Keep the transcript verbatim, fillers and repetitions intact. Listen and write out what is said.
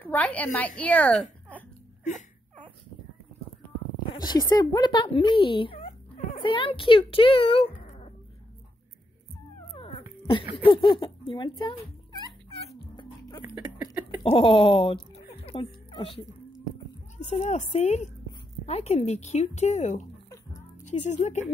Right in my ear. She said, what about me? Say, I'm cute too. You want some? Oh, oh, oh she, she said, oh, see? I can be cute too. She says, look at me.